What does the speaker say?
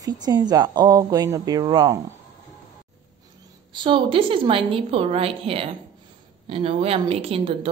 Fittings are all going to be wrong. So this is my nipple right here, you know, where I'm making the